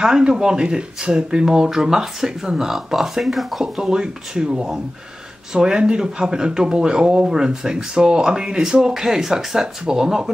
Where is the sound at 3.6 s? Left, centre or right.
Centre.